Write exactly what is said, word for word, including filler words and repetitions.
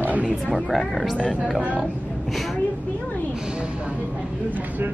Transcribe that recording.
I need some more crackers and go home. How are you feeling?